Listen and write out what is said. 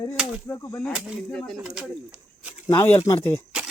ನಾವು ಹೆಲ್ಪ್ ಮಾಡ್ತೀವಿ.